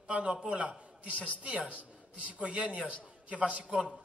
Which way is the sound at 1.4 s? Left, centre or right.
Right.